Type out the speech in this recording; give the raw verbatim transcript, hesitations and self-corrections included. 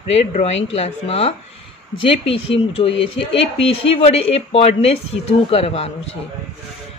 આપણે ડ્રોઈંગ ક્લાસમાં જે પીછી જોઈએ છે એ પીછી વડે એ પડને સીધું કરવાનું છે.